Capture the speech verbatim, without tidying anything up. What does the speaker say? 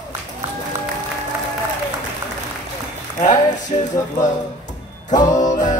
Ashes of love, cold.